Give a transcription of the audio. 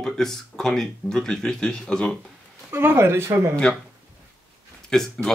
Ist Conny wirklich wichtig. Also mach weiter, ich hol mal. Ja. Du